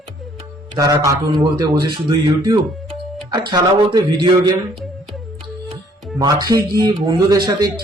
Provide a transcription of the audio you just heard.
তারা কার্টুন বলতে বোঝে শুধু ইউটিউব, আর খেলা বলতে ভিডিও গেম। মাঠে গিয়ে বন্ধুদের সাথে।